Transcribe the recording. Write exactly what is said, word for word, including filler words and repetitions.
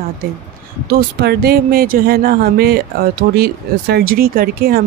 आते हैं। तो उस पर्दे में जो है ना हमें थोड़ी सर्जरी करके हम।